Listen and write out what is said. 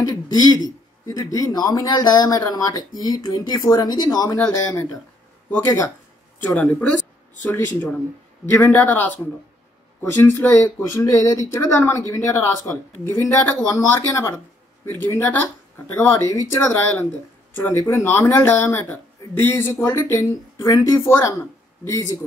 అంటే డి, ఇది D nominal diameter అనమాట. ఈ 24 అనేది నామినల్ డయామీటర్. ఓకేగా చూడండి ఇప్పుడు సొల్యూషన్ చూడండి. గివెన్ డేటా రాసుకుంటాం. క్వశ్చన్లో ఏదైతే ఇచ్చాడో దాన్ని మనం గివెన్ డేటా రాసుకోవాలి. గివెన్ డేటాకు 1 మార్క్ అయినా పడుతుంది. మీరు గివెన్ డేటా కరెక్ట్గా వాడు ఏమి ఇచ్చాడో అది రాయాలంతే. చూడండి ఇప్పుడు nominal diameter D is equal to 24 mm. D is equal.